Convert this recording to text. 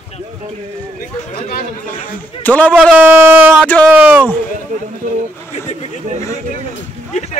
चलो बढ़ो, आ जाओ।